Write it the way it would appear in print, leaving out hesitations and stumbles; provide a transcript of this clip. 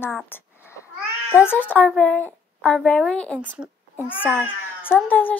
Not. Deserts are very in size. Some deserts.